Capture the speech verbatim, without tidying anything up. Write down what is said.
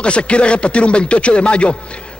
Que se quiere repetir un veintiocho de mayo.